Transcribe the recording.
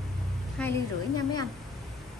2 ly rưỡi nha mấy anh.